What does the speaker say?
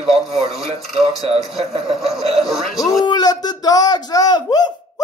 Beantwoorden. Who let the dogs out? Who let the dogs out? Woef!